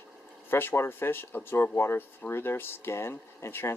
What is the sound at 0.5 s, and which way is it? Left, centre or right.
Speech, left.